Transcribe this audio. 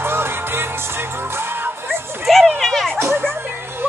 Where's he getting at?